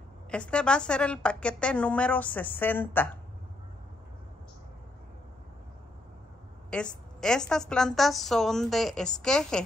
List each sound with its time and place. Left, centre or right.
0.3 s a woman's voice: centre
6.7 s a woman's voice: centre